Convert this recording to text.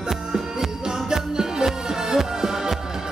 ที่สามจันนั้นโบราณว่า